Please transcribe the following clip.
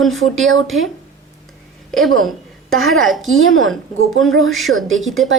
ফুটিয়া ওঠে এবং তাহারা কি এমন গোপন রহস্য দেখিতে।